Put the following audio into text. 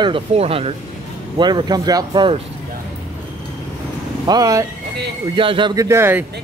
Or the 400, whatever comes out first. All right. Okay. You guys have a good day.